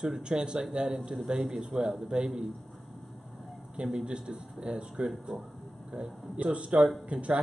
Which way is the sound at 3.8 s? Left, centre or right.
Right.